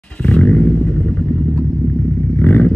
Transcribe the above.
(no speech)